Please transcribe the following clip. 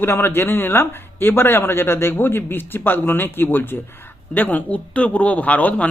আমরা জেনে নিলাম। এবারে আমরা যেটা দেখব যে বৃষ্টিপাতগুলো নিয়ে কী বলছে। দেখুন, উত্তর পূর্ব ভারত মানে